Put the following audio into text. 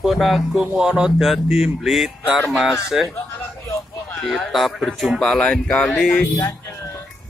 Agung Wonodadi Blitar masih. Kita berjumpa lain kali.